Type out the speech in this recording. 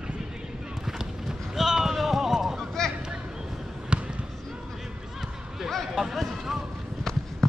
Non.